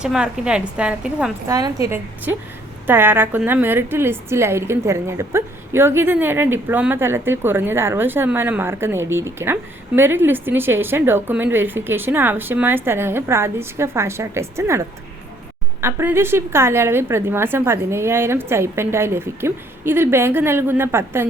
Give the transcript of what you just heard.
മാർക്കിന്റെ അടിസ്ഥാനത്തിൽ സംസ്ഥാനം തിരിച്ച് തയ്യാറാക്കുന്ന മെറിറ്റ് ലിസ്റ്റിലായിരിക്കും തിരഞ്ഞെടുപ്പ്. യോഗ്യത നേടാൻ ഡിപ്ലോമ തലത്തിൽ കുറഞ്ഞത് 60% മാർക്ക് നേടിയിരിക്കണം. മെറിറ്റ് ലിസ്റ്റിന് ശേഷം ഡോക്യുമെന്റ് വെരിഫിക്കേഷനും ആവശ്യമായ സ്ഥലങ്ങളിൽ പ്രാദേശിക ഭാഷാ ടെസ്റ്റ് നടത്തും. അപ്രന്റീസ്ഷിപ്പ് കാലയളവിൽ പ്രതിമാസം 15,000 സ്റ്റൈപ്പൻഡായി ലഭിക്കും. ഇതിൽ ബാങ്ക് നൽകുന്ന 10.